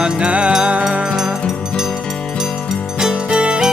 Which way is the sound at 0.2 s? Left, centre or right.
Right.